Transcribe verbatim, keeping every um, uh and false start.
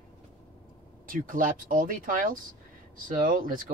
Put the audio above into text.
To collapse all the tiles. So let's go.